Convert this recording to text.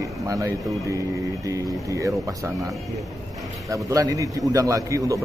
Mana itu di Eropa sana. Nah, kebetulan ini diundang lagi untuk.